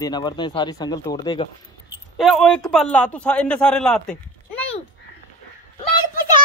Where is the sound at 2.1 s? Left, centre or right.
Centre.